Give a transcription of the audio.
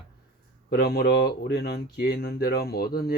그러므로 우리는 기회 있는 대로 모든